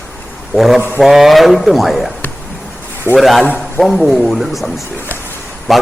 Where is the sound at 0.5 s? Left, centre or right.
Centre.